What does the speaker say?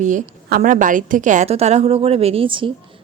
বিয়ে। আমরা বাড়ির থেকে এত তাড়াহুড়ো করে বেরিয়েছি।